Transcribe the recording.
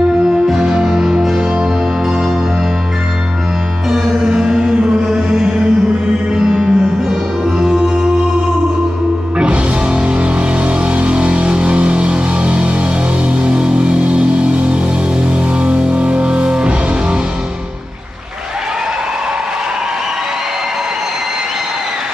Anyway the wind blows.